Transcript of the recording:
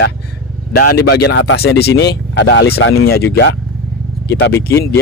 Dan di bagian atasnya di sini ada alis runningnya juga. Kita bikin dia.